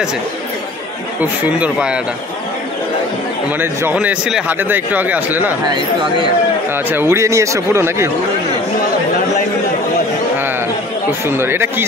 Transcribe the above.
আছে, খুব সুন্দর পায়রাটা। মানে যখন এসেছিলে হাটে তো একটু আগে আসলে না? হ্যাঁ, একটু আগে। আচ্ছা, উড়িয়ে নিয়ে এসছো পুরো নাকি? হ্যাঁ, খুব সুন্দর। এটা কি?